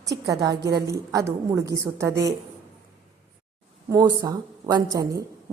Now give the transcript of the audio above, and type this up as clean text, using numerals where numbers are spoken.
ಚಿಕ್ಕದಾಗಿರಲಿ, ಅದು ಮುಳುಗಿಸುತ್ತದೆ. ಮೋಸ, ವಂಚನೆ.